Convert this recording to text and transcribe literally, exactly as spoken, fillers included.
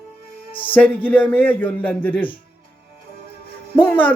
sergilemeye yönlendirir. Bunlar.